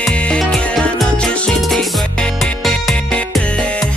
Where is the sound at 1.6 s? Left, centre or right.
Centre.